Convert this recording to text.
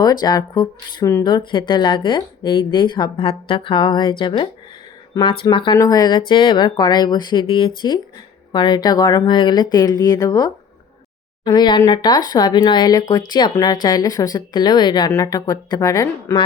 আর খুব সুন্দর খেতে লাগে। এই দিয়েই সব ভাতটা খাওয়া হয়ে যাবে। মাছ মাখানো হয়ে গেছে, এবার কড়াই বসিয়ে দিয়েছি। কড়াইটা গরম হয়ে গেলে তেল দিয়ে দেবো। আমি রান্নাটা সয়াবিন অয়েলে করছি, আপনারা চাইলে সর্ষের তেলেও এই রান্নাটা করতে পারেন।